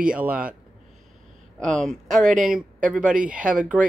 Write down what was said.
A lot. All right, everybody, have a great